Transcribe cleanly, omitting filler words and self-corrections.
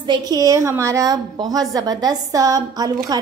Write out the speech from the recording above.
देखिए हमारा बहुत ज़बरदस्त आलू बुखारा।